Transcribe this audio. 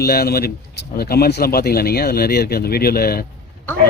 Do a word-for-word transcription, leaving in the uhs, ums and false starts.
இல்லை, அந்த மாதிரி அந்த கமெண்ட்ஸ்லாம் பார்த்தீங்களா நீங்கள்? அதில் நிறைய இருக்குது அந்த வீடியோவில். ஆமா.